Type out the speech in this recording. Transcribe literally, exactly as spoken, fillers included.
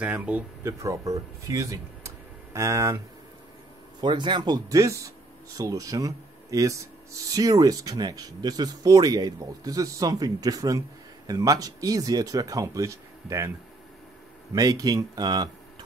Example, the proper fusing. And for example, this solution is series connection. This is forty-eight volts. This is something different and much easier to accomplish than making a